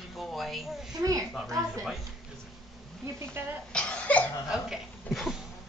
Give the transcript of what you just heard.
Boy. Come here, It's not very easy to Dawson. bite, is it? You pick that up? Okay.